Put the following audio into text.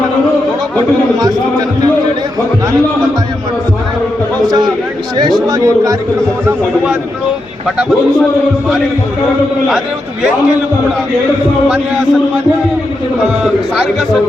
ಕೊಡೋ ಮಾಸ್ತಿ ಜನತೆ ಅಂತೇಳಿ ನಾನು ಒತ್ತಾಯ ಮಾಡ್ತೇನೆ. ಬಹುಶಃ ವಿಶೇಷವಾಗಿ ಈ ಕಾರ್ಯಕ್ರಮವನ್ನು ಮನುವಾದಿಗಳು ಪಟಪಟಿ ಮಾಡಿರ್ಬೋದು. ಆದರೆ ಇವತ್ತು ವೇದಿಕೆಯಲ್ಲೂ ಕೂಡ ಮಾನ್ಯ ಸನ್ಮಾನ್ಯ ಸಾರಿಗೆ.